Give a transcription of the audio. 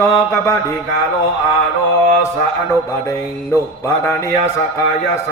Kabaḷīkāro ārosa anupādinnupādāniyassa kāyassa